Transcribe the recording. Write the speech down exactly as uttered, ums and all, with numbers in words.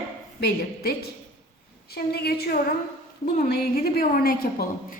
belirttik. Şimdi geçiyorum. Bununla ilgili bir örnek yapalım.